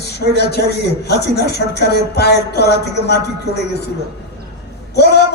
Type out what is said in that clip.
স্বৈরাচারী হাসিনা সরকারের পায়ের তলা থেকে মাটি চলে গেছিল। কোন।